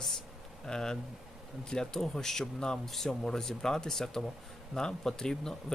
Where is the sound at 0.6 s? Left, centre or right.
Centre.